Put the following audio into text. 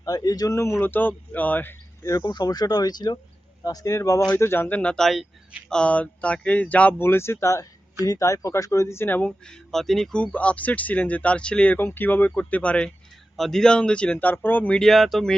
এই জন্য মূলত এরকম সমস্যাটা হয়েছিল। তাসকিনের বাবা হয়তো জানতেন না, তাই তাকে যা বলেছে তা তিনি তাই প্রকাশ করে দিয়েছেন এবং তিনি খুব আপসেট ছিলেন যে তার ছেলে এরকম কীভাবে করতে পারে, দ্বিধাদ্বন্দ্বে ছিলেন। তারপরেও মিডিয়া তো।